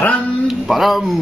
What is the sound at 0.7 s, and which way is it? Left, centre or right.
Speech, centre.